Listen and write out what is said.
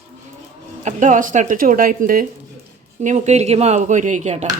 അപ്പം ദോശ തട്ട് ചൂടായിട്ടുണ്ട്. ഇനി നമുക്ക് ഇരിക്കും മാവ് കോരി വയ്ക്കാം കേട്ടോ.